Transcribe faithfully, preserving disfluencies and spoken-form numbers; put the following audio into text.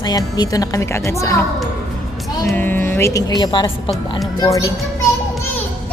Ayan, dito na kami kaagad sa ano, mm, waiting area para sa pag ano, boarding.